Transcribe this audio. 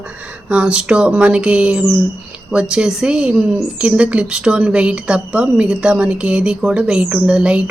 మనకి వచ్చేసి కింద clip stone wait తప్ప మిగతా మనకి ఏది కూడా వెయిట్ ఉండదు. లైట్.